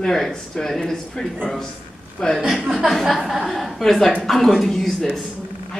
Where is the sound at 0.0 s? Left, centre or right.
Centre.